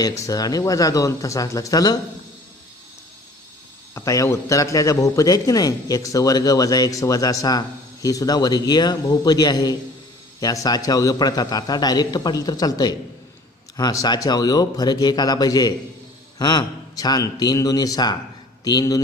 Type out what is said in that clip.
X आणि वजा 2 तसाच. लक्षात आलं? आता या उत्तरातल्या ज्या बहुपदी आहेत की नाही, एक्स वर्ग वजा एक्स वजा 6, ही सुद्धा वर्गीय बहुपदी आहे. या 6चे अवयव पडतात. आता डायरेक्ट पडले तर चालतंय. हां, 6चे अवयव फरक एक आला पाहिजे. हां, छान. 3 दुनी 6, 3 दुनी.